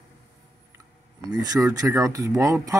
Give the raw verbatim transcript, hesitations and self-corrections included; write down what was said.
Make sure to check out this wall of.